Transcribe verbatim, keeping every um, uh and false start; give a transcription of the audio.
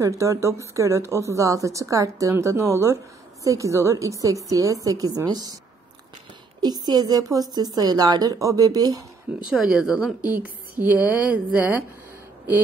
kırk dört, dokuz kere dört otuz altı çıkarttığımda ne olur? sekiz olur. X eksi y sekizmiş. X, Y, Z pozitif sayılardır. O B B şöyle yazalım. X, Y, Z.